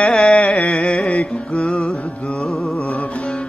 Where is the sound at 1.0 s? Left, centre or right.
Left.